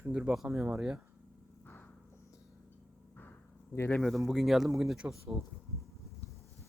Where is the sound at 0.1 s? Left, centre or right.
Centre.